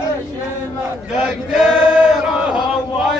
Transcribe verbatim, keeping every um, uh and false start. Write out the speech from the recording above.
تقديرهم.